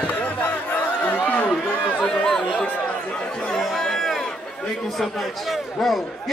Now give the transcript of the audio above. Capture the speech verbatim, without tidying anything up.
Thank you. Thank you so much. Thank you so much. Wow.